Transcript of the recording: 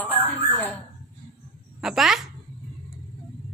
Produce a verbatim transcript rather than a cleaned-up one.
Apa?